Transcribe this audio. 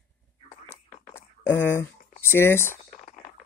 See this?